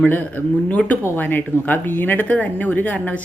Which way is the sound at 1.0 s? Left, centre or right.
Left.